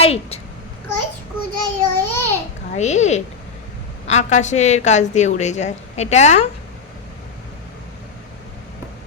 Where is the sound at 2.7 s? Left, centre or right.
Left.